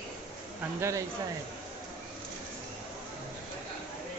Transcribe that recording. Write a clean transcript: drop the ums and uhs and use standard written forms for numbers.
अंदर ऐसा है।